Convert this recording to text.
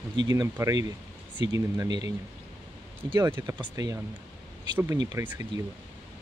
В едином порыве, с единым намерением. И делать это постоянно, что бы ни происходило.